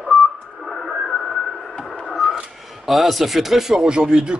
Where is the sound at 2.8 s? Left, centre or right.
Centre.